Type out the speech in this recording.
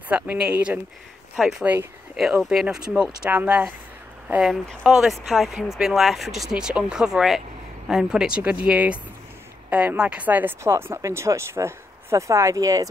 That we need, and hopefully it'll be enough to mulch down there. All this piping's been left, we just need to uncover it and put it to good use. Like I say, this plot's not been touched for 5 years.